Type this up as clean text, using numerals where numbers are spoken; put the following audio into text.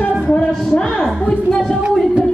Хороша. Пусть наша улица.